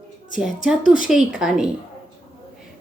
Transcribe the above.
চেঁচাতো সেইখানে।